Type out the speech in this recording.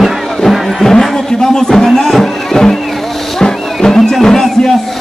Desde luego que vamos a ganar. Muchas gracias.